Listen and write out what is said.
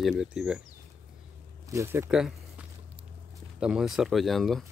Y el vetiver. Y hacia acá estamos desarrollando.